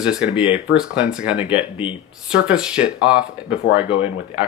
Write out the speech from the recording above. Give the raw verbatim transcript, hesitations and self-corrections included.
It's just gonna be a first cleanse to kind of get the surface shit off before I go in with the